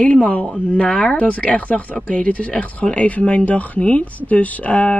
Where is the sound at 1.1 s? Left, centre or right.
Left.